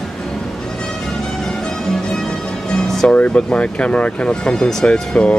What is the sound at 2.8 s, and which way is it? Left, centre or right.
Music, centre.